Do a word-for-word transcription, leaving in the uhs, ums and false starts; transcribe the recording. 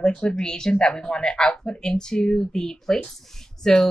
Liquid reagent that we want to output into the plates. So.